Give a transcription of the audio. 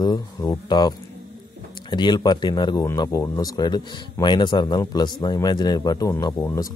Root of real part என்ன இருக்குது? ஒன்று. அப்போ ஒன்று ஸ்கொயர்டு. மைனஸாக இருந்தாலும் ப்ளஸ் தான். இமேஜினரி பார்ட்டு ஒன்று, அப்போ ஒன்று.